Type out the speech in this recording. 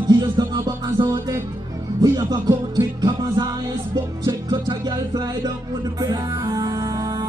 Years down a bangers out there. We have a count with commas and S. Bump check, clutch a girl fly down with the bread.